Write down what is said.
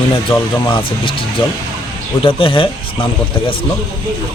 জল জমা আছে, বৃষ্টির জল, ওইটাতে হ্যাঁ স্নান করতে গেছিলো।